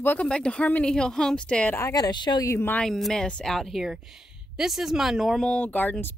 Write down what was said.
Welcome back to Harmony Hill Homestead. I gotta show you my mess out here. This is my normal garden.